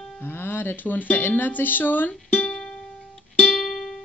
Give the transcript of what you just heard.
Ah, der Ton verändert sich schon.